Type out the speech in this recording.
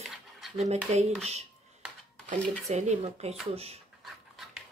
أنا ما كاينش، قلبت عليه ما لقيتوش.